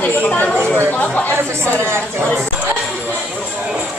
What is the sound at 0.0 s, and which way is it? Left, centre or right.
Speech, left.